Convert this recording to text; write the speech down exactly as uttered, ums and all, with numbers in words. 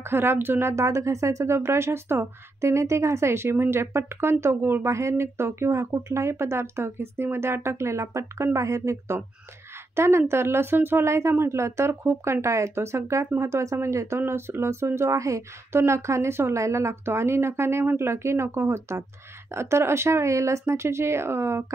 खराब जुना दात घासायचा जो ब्रश असतो त्याने ती घासायची, म्हणजे पटकन तो गूळ बाहेर निघतो किंवा कुठलाही पदार्थ खिसणीमध्ये अटकलेला पटकन बाहेर निघतो. त्यानंतर लसूण सोलायचा म्हटलं तर खूप कंटाळा येतो. सगळ्यात महत्त्वाचं म्हणजे तो नस लसूण जो आहे तो नखाने सोलायला लागतो आणि नखाने म्हटलं की नको होतात. तर अशा वेळी लसणाची जी.